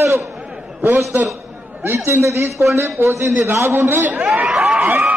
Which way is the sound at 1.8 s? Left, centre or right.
Right.